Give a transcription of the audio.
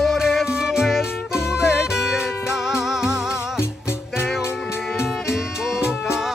Por eso es tu belleza de un místico.